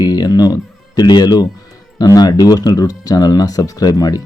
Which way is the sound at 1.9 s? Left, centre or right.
Left.